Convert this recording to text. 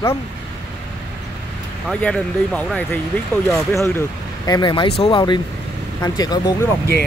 Lắm. Đó, gia đình đi mẫu này thì biết bao giờ mới hư được. Em này máy số bao rin. Anh chị coi bốn cái vòng dè.